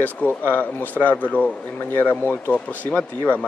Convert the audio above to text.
Riesco a mostrarvelo in maniera molto approssimativa, ma